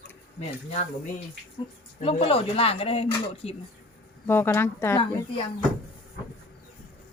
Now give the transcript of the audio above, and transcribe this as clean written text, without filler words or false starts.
แม่นสัญญาณบ่มี ลงไปโหลดอยู่ล่างก็ได้มึงโหลดคลิปนะ บอกำลังตัด หลังในเตียง